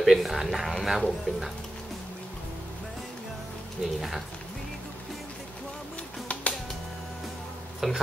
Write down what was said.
เป็นหนังนะครับผมเป็นหนัง นี่นะฮะ ค่อน